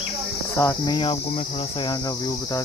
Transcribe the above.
साथ में ही आपको मैं थोड़ा सा यहाँ का व्यू बता।